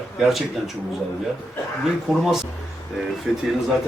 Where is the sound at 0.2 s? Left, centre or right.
Centre.